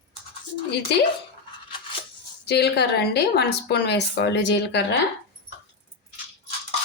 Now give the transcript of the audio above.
ఇది జీలకర్ర అండి, 1 స్పూన్ వేసుకోవాలి జీలకర్ర.